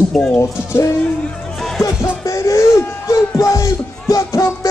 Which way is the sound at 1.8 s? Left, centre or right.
Left.